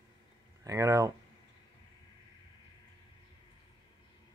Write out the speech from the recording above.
Hanging out.